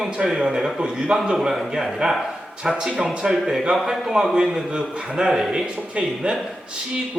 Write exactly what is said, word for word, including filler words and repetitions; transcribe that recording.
경찰위원회가 또 일방적으로 하는 게 아니라 자치경찰대가 활동하고 있는 그 관할에 속해 있는 시구